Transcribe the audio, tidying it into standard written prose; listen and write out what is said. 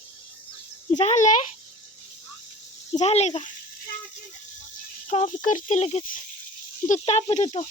झालंय, झालंय का? कॉफी करते लगेच. दूध तापत होतो.